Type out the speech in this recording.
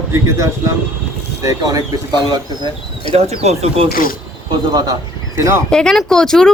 সবজি খেতে আসলাম, দেখে অনেক বেশি ভালো লাগতেছে। এটা হচ্ছে কচু, কচু কচু পাতা, চিনো? এখানে কচুর।